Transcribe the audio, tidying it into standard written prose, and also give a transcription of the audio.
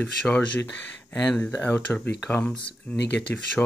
Charged and the outer becomes negative charge.